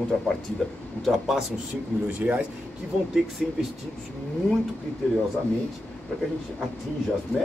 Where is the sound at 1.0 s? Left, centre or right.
Centre.